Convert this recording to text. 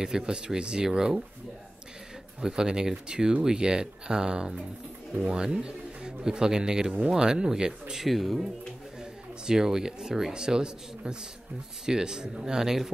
3 plus 3 is 0. If we plug in negative 2, we get 1. If we plug in negative 1, we get 2. 0, we get 3. So let's do this. Negative